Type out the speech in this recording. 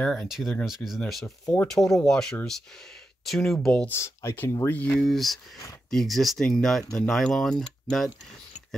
And two that are going to squeeze in there. So 4 total washers, 2 new bolts. I can reuse the existing nut, the nylon nut. And